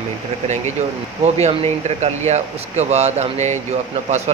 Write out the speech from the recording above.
Inter करेंगे, जो वो भी हमने इंटर कर लिया। उसके बाद हमने जो अपना पासवर्ड।